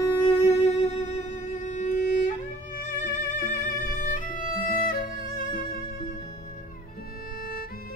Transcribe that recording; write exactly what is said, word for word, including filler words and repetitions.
(no speech)